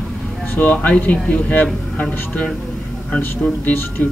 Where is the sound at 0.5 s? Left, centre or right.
Left.